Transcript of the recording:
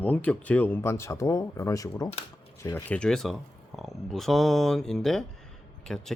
원격 제어 운반차도 이런 식으로 저희가 개조해서 무선인데 이렇게.